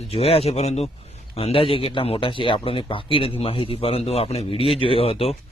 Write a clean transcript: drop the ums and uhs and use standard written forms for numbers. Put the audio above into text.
જોયા છે, પરંતુ અંદાજે કેટલા મોટા છે એ આપણને પાકી નથી માહિતી, પરંતુ આપણે વિડીયો જોયો હતો.